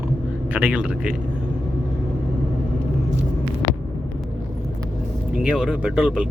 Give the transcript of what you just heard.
கடைகள் இருக்குது. இங்கே ஒரு பெட்ரோல் பல்க்.